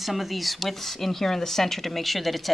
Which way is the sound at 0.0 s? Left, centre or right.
Centre.